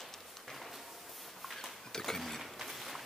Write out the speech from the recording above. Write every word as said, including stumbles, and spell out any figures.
Это камин.